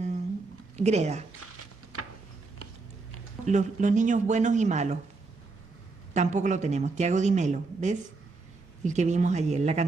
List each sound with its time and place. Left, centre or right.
0.7 s speech: right
1.4 s a sound: right
3.4 s speech: right
6.1 s speech: right